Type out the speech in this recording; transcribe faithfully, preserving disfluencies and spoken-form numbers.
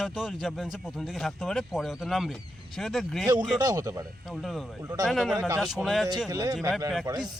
হয়তো রিজার্ভ বেঞ্চে প্রথম দিকে থাকতে পারে, পরে হয়তো নামবে। সেক্ষেত্রে গ্রেগ হ্যাঁ, উল্টোটাও হতে পারে। না, উল্টো হতে পারে। না না না উল্টোটা হতে পারে, কামিন্স না যা শোনা প্রথম থেকে খেলে যাচ্ছে যেভাবে ম্যাকলারেন পরে। প্র্যাকটিস।